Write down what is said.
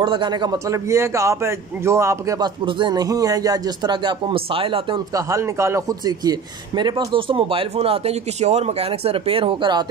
लगाने का मतलब ये है कि आप जो आपके पास पुर्जे नहीं हैं या जिस तरह के आपको मसाइल आते हैं उनका हल निकालना खुद सीखिए। मेरे पास दोस्तों मोबाइल फ़ोन आते हैं जो किसी और मैकेनिक से रिपेयर होकर आते।